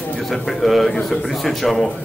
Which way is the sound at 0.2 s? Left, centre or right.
Centre.